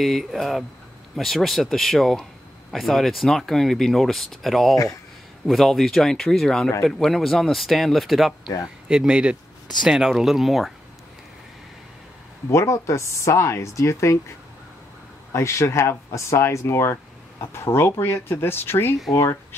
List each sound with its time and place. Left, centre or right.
0.0 s speech: centre
12.4 s speech: left
15.3 s speech: left